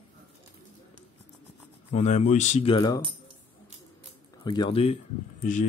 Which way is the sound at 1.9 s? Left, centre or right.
Left.